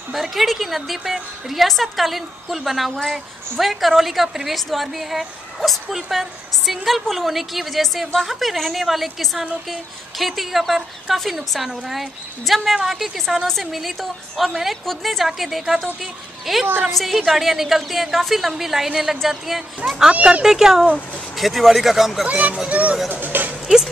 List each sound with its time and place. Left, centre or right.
0.1 s a woman's voice: centre
20.1 s speech: right
20.4 s a woman's voice: centre
22.3 s speech: right